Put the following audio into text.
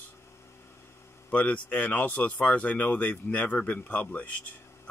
But and also, as far as I know, they've never been published.